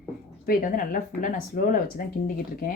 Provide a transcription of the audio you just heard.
இப்போ இதை வந்து நல்லா ஃபுல்லாக நான் ஸ்லோவில் வச்சு தான் கிண்டிக்கிட்டு இருக்கேன்.